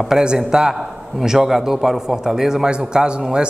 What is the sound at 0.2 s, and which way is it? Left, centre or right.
A man's voice, centre.